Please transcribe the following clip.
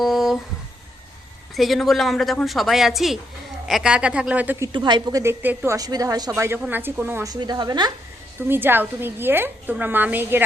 সেই জন্য বললাম আমরা তখন সবাই আছি, একা একা থাকলে হয়তো কিট্টু ভাইপোকে দেখতে একটু অসুবিধা হয়, সবাই যখন আছি কোনো অসুবিধা হবে না, তুমি যাও, তুমি গিয়ে তোমরা মা মেয়ে গিয়ে।